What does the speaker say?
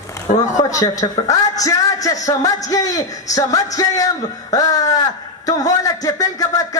वो अच्छा, अच्छा, समझ गई, समझ गई हम। तुम वो वाला टिपिंग का बात कर।